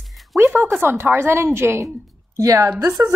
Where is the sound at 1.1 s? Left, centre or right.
Right.